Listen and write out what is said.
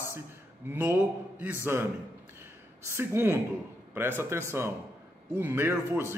no exame. Segundo, presta atenção, o nervosismo.